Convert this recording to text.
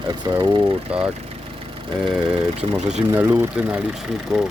ECU, tak? Czy może zimne luty na liczniku.